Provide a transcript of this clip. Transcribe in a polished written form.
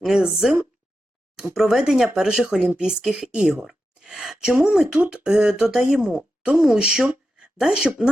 з проведення перших Олімпійських ігор. Чому ми тут додаємо? Тому що, да, щоб